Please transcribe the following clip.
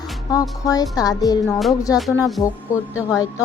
অক্ষয় তাদের নরক যাতনা ভোগ করতে হয়।